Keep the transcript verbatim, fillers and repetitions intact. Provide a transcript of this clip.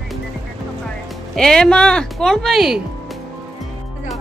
ଏ ମା, କ'ଣ ପାଇଁ?